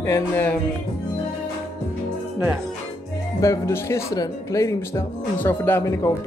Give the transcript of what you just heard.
En nou ja, we hebben dus gisteren kleding besteld. En dat zou vandaag binnenkomen.